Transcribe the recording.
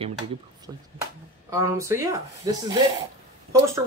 So yeah, this is it. Poster.